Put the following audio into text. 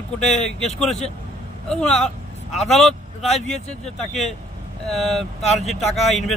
কোর্টে কেস করেছে এবং আদালত রায় দিয়েছে যে তাকে তার যে টাকা ইনভেস্ট।